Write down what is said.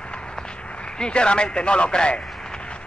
Sinceramente no lo creo.